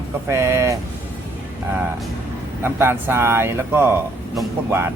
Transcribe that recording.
กาแฟ น้ำตาลทรายแล้วก็นมข้นหวาน